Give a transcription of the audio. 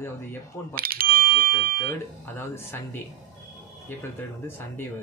அதாவது எப்போன்னு பார்த்தீங்கன்னா ஏப்ரல் 3, அதாவது சண்டே. ஏப்ரல் 3 வந்து சண்டே.